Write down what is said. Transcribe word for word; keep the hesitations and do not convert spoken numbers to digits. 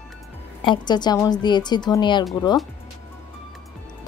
এক চা চামচ দিয়েছি ধনিয়ার গুঁড়ো।